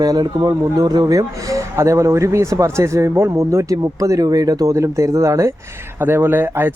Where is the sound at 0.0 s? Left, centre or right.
Right.